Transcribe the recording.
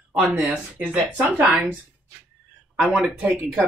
On this is that sometimes I want to take and cut